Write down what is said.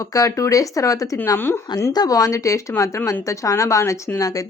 ఒక 2 డేస్ తర్వాత తిన్నాము. అంత బాగుంది టేస్ట్ మాత్రం, అంత చాలా బాగా నచ్చింది నాకైతే.